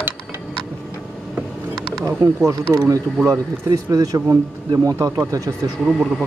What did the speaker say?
Acum, cu ajutorul unei tubulare de 13, vom demonta toate aceste șuruburi, după